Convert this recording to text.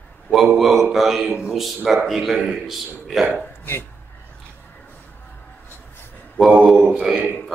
Wa huwa utai musnad ilaihi ya. Wa huwa utai.